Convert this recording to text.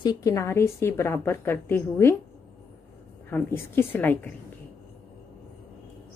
किनारे से बराबर करते हुए हम इसकी सिलाई करेंगे।